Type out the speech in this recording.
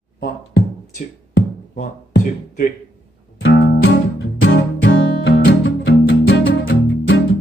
1, 2, 1, 2, 3.